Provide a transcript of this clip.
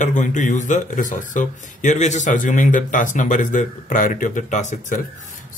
Are going to use the resource. So here we are just assuming that task number is the priority of the task itself.